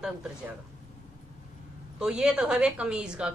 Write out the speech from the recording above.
उतर जाएगा। तो ये तो है वे कमीज का।